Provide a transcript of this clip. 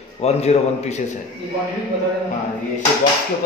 101 pieces है। ये quantity बता देना। हाँ, ये इसे बॉक्स के ऊपर।